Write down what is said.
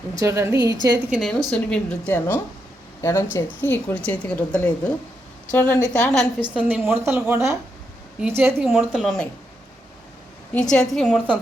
చూడండి, ఈ చేతికి నేను సున్నిపిండి రుద్దాను, ఎడమ చేతికి, ఈ కుడి చేతికి రుద్దలేదు. చూడండి తేడా అనిపిస్తుంది. ముడతలు కూడా ఈ చేతికి ముడతలు ఉన్నాయి, ఈ చేతికి ముడతలు.